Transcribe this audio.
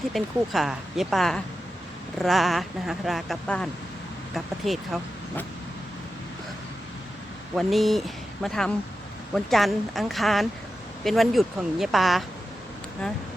ที่เป็นคู่ขาเยปา รานะคะรากลับบ้าน กลับประเทศเขาเนาะ วันนี้มาทำวันจันทร์อังคารเป็นวันหยุดของเยปา นะ